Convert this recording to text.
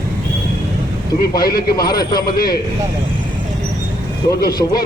तुम्ही पाहिलं की महाराष्ट्रामध्ये जवळजवळ 1.25